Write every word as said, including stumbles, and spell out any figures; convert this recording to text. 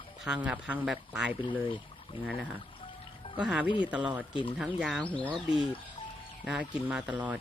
พังอะพังแบบตายไปเลยอย่างนั้นนะคะ ก็หาวิธีตลอดกินทั้งยาหัวบีบ นะคะกินมาตลอด